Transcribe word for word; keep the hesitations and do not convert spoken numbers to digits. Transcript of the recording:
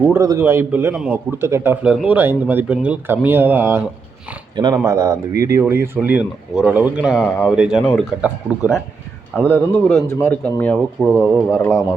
கூடுறதுக்கு வாய்ப்பு இல்லை. நம்ம கொடுத்த கட் ஆஃப்லேருந்து ஒரு ஐந்து மதிப்பெண்கள் கம்மியாக தான் ஆகும். ஏன்னா நம்ம அதை அந்த வீடியோவிலையும் சொல்லியிருந்தோம், ஓரளவுக்கு நான் ஆவரேஜான ஒரு கட் ஆஃப் கொடுக்குறேன், அதிலேருந்து ஒரு அஞ்சு மார்க் கம்மியாகவோ கூடவாவோ வரலாம்.